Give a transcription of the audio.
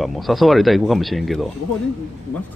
もう誘われたら行くかもしれんけど。ここでいますか。